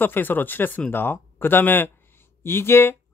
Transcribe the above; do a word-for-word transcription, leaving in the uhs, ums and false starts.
Surfacer로 칠했습니다. 그 다음에 이게.